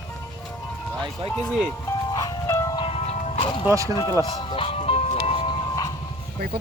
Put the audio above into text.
ভাই কয় KG? 10 KG plus.